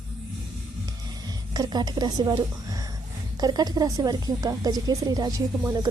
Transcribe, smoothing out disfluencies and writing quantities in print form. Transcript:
కర్కాటక రాశి వారు. కర్కాటక రాశి వారికి యొక్క గజకేసరి రాజయోగం.